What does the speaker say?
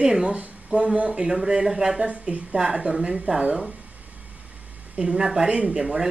Vemos cómo el hombre de las ratas está atormentado en un aparente amor al